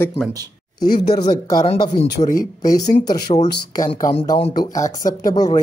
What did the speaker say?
Segments. If there is a current of injury, pacing thresholds can come down to acceptable